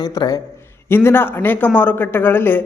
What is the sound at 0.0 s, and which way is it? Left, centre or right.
Speech, left.